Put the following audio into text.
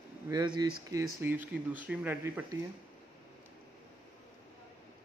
Viewers, ये इसकी sleeves की दूसरी एम्ब्रॉयडरी पट्टी है।